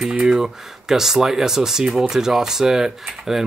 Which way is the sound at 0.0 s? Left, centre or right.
Right.